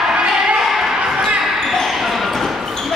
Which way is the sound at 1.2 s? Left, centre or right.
Centre.